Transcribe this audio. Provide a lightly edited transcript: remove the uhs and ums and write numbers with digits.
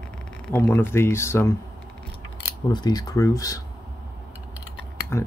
on one of these grooves, and it